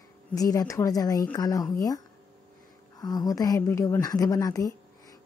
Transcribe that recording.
जीरा थोड़ा ज़्यादा ही काला हो गया, होता है वीडियो बनाते बनाते।